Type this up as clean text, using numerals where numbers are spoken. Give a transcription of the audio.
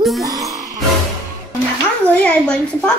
Am I hungry? I went to.